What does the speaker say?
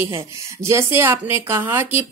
है। जैसे आपने कहा कि।